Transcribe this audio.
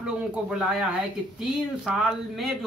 लोगों को बुलाया है कि 3 साल में जो।